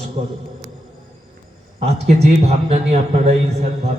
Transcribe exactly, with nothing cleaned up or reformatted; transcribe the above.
করো। আজকে যে ভাবনা নিয়ে আপনারা এই ভাব।